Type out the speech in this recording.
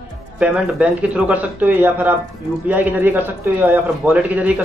Payment bank के through कर सकते हो, या फिर आप यूपीआई के जरिए कर सकते हो, या फिर वॉलेट के जरिए कर।